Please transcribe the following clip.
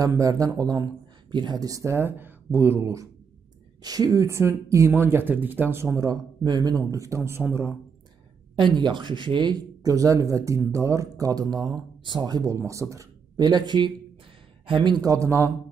Peyğəmbərdən olan bir hədisdə buyurulur. Kişi üçün iman gətirdikdən sonra, mömin olduqdan sonra ən yaxşı şey gözəl və dindar qadına sahib olmasıdır. Belə ki, həmin qadına